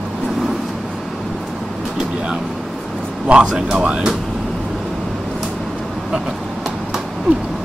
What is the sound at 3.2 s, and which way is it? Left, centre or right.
Speech, centre.